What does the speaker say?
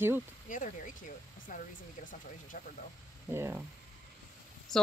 Cute. Yeah, they're very cute. That's not a reason to get a Central Asian Shepherd, though. Yeah. So.